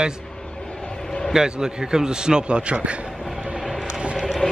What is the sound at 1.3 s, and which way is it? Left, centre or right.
A man's voice, centre.